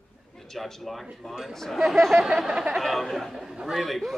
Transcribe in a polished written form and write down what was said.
The judge liked mine, so much. Really.